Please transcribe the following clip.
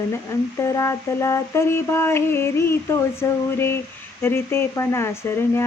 अंतरातला तरी बाहेरी तोच उरे. रितेपणा सरण्या.